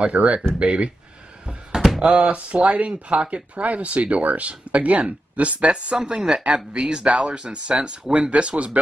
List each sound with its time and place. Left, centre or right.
0.0 s speech: right
2.0 s speech: right
6.0 s speech: right